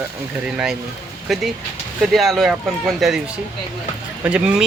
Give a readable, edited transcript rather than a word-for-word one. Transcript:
घरी नाही मी. कधी कधी आलोय आपण, कोणत्या दिवशी? म्हणजे मी.